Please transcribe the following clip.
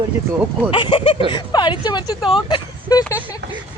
പഠിച്ച് തോക്കുമോ? പഠിച്ച് പഠിച്ച് തോക്ക്.